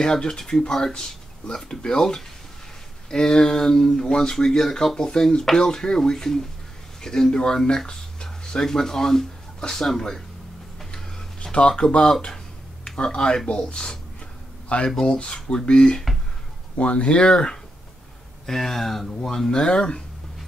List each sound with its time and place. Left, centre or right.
0.0 s speech: centre
11.5 s speech: left
14.7 s speech: left
18.5 s speech: centre
19.5 s speech: left